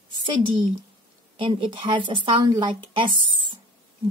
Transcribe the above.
City, and it has a sound like S.